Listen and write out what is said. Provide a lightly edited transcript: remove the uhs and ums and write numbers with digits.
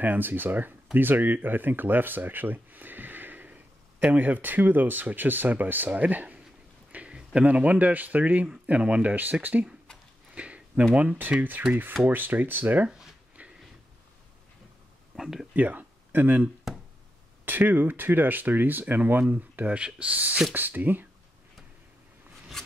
Hands these are. These are, I think, lefts actually. And we have two of those switches side by side. And then a 1-30 and a 1-60. And then 1, 2, 3, 4 straights there. Yeah. And then two 2-30s and 1-60.